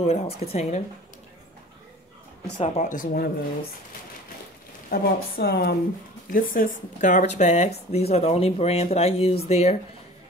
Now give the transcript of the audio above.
Fluid ounce container. So I bought just one of those. I bought some Goodcents garbage bags. These are the only brand that I use there.